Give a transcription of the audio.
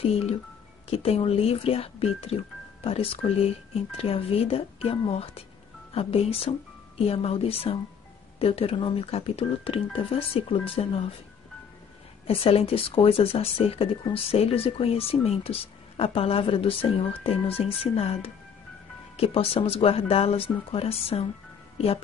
Filho, que tem o livre arbítrio para escolher entre a vida e a morte, a bênção e a maldição. Deuteronômio capítulo 30, versículo 19. Excelentes coisas acerca de conselhos e conhecimentos a palavra do Senhor tem nos ensinado. Que possamos guardá-las no coração e